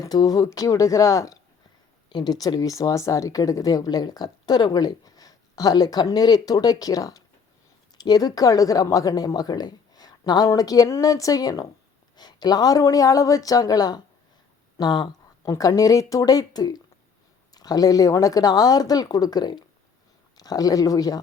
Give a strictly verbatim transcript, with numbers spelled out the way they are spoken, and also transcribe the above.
தூக்கி விடுகிறார் என்று சொல்லி விசுவாச அறிக்கை எடுக்க தேவ பிள்ளைகள், கர்த்தர் உங்களை அதில் கண்ணீரை துடைக்கிறார். எதுக்கு அழுகிற மகனே மகளே? நான் உனக்கு என்ன செய்யணும்? எல்லாரும் உன்னை அழ வச்சாங்களா? நான் உன் கண்ணீரை துடைத்து அல்லையிலே உனக்கு நான் ஆறுதல் கொடுக்குறேன். அல்லேலூயா.